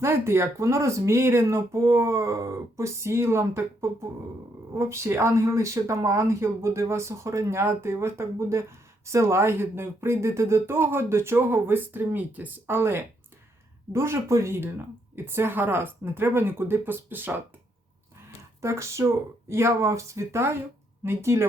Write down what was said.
Знаєте як, воно розмірено по силам, так вообще ангели ще там, ангел буде вас охороняти, і у вас так буде все лагідно, і прийдете до того, до чого ви стремитесь. Але дуже повільно, і це гаразд, не треба нікуди поспішати. Так що я вас вітаю. Неділя.